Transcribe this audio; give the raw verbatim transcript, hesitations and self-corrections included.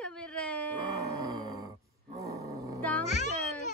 Mirel. Danke.